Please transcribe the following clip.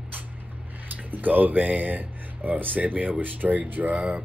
GoVan set me up with Straight Drop.